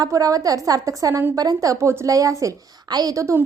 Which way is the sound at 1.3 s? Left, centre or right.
Right.